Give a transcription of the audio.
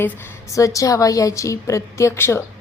स्वच्छ हवा याची प्रत्यक्ष.